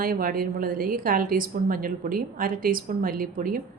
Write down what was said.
വാടി വരുമ്പോൾ അതിലേക്ക് 1/4 ടീസ്പൂൺ മഞ്ഞൾപ്പൊടിയും 1/2 ടീസ്പൂൺ മല്ലിപ്പൊടിയും.